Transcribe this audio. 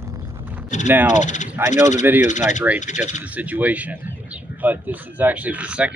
Now, I know the video is not great because of the situation, but this is actually the second